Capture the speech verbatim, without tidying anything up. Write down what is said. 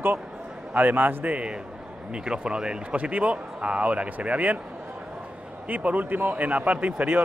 Además del micrófono del dispositivo, ahora que se vea bien. Y por último, en la parte inferior